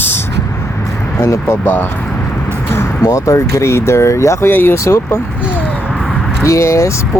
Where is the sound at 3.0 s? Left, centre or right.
Left.